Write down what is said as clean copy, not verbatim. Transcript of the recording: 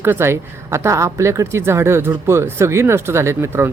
एकच आहे. आता आपल्याकडची झाडं झुडपं सगळी नष्ट झालेत मित्रांनो.